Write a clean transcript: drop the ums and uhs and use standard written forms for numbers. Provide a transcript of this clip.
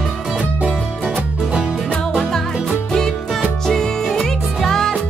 You know I like to keep my cheeks dry.